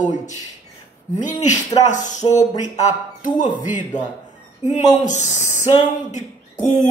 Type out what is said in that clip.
Noite ministrar sobre a tua vida uma unção de cura.